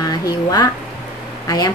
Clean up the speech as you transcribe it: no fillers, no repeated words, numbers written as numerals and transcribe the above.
Hiwa. Ayan.